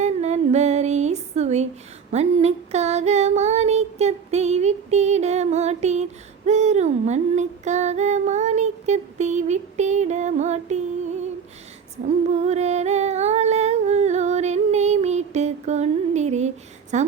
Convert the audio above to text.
நண்பர் இயேசுவே. மண்ணுக்காக மாணிக்கத்தை விட்டிட மாட்டேன், வெறும் மண்ணுக்காக மாணிக்கத்தை விட்டிட மாட்டேன். சம்பூரண அளவுள்ளோர் என்னை மீட்டு கொண்டிரே.